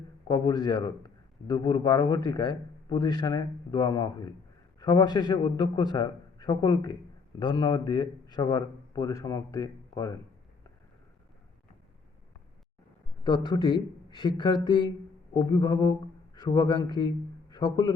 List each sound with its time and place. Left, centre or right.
0.3 s a man's voice: centre
13.2 s a man's voice: centre